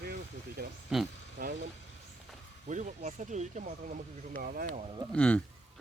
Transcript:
ശ്രദ്ധിക്കണം. കാരണം ഒരു വർഷത്തിൽ ഒരിക്കൽ മാത്രം നമുക്ക് കിട്ടുന്ന ആദായമാണിത്.